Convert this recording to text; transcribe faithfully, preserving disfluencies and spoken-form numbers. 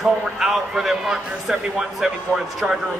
Cone out for their partner, seventy-one seventy-four. It's Charger.